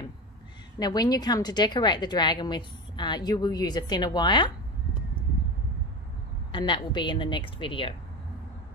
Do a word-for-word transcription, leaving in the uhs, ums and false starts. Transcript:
Now when you come to decorate the dragon with, uh, you will use a thinner wire, and that will be in the next video.